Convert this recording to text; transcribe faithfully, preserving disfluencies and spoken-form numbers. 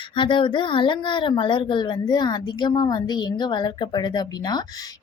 அதாவது அலங்கார மலர்கள் வந்து அதிகமாக வந்து எங்கே வளர்க்கப்படுது அப்படின்னா.